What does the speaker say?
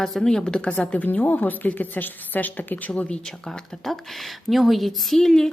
Ну, я буду казати "в нього", оскільки це ж все ж таки чоловіча карта, так? В нього є цілі.